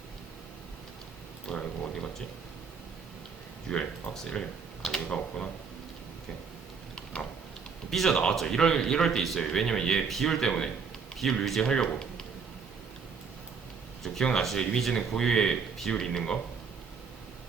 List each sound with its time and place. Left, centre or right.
1.5 s speech: centre
3.7 s speech: centre
5.0 s speech: left
6.9 s a sound: left
7.9 s speech: centre
14.0 s speech: centre